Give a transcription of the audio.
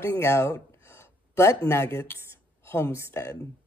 Out Buttnuggets Homestead.